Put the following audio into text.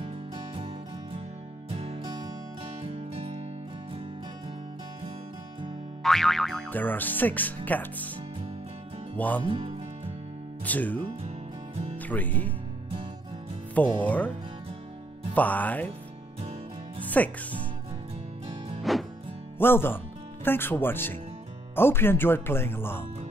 There are 6 cats. 1, 2, 3, 4, 5, 6. Well done. Thanks for watching. I hope you enjoyed playing along.